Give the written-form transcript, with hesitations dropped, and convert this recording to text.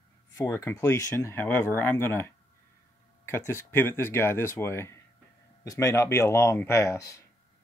for completion. However, I'm going to cut this, pivot this guy this way. This may not be a long pass.